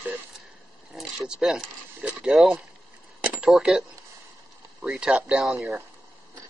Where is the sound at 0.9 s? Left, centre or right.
Centre.